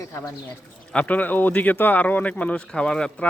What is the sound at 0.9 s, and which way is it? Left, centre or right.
Speech, centre.